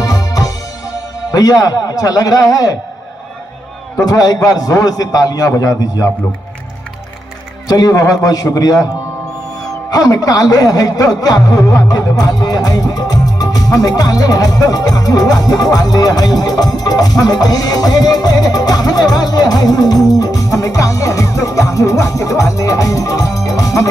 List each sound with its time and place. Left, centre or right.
0.0 s music: left
1.3 s speech: left
4.0 s speech: left
7.6 s speech: left
9.8 s speech: left
19.1 s music: left